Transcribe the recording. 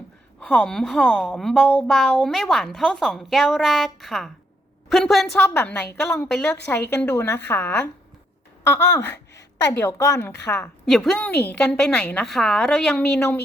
หอมหอมเบาๆ ไม่หวานเท่า2แก้วแรกค่ะ เพื่อนๆชอบแบบไหนก็ลองไปเลือกใช้กันดูนะคะ อ๋อแต่เดี๋ยวก่อนค่ะ อย่าเพิ่งหนีกันไปไหนนะคะ เรายังมีนม